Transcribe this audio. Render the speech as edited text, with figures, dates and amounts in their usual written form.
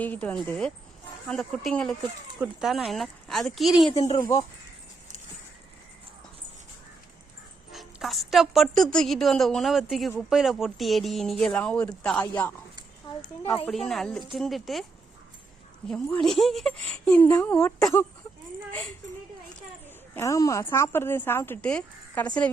தூக்கிட்டு வந்து அந்த குட்டிங்களுக்கு கொடுத்தா நான் என்ன, அது கீரிங்க தின்றும் போ. கஷ்டப்பட்டு தூக்கிட்டு வந்த உணவை தூக்கி குப்பையில போட்டு ஏடி நீ எல்லாம் ஒரு தாயா அப்படின்னு அள்ளு தின்றுட்டு எம்மாடி என்ன ஓட்டம். ஆமா, சாப்பிட்றது சாப்பிட்டுட்டு கடைசியில.